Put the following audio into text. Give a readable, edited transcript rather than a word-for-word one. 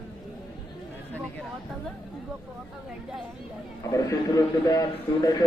আবার সেই পুরো।